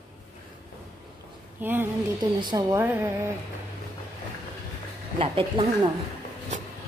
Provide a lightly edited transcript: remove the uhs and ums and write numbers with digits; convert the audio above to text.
Yan, dito na sa work. Lapit lang, no?